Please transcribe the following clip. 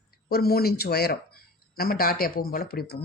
ஒரு 3 இன்ச் உயரம் நம்ம டாட் எப்பவும் போல் பிடிப்போம்.